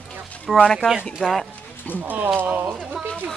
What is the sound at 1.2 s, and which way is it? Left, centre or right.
Speech, centre.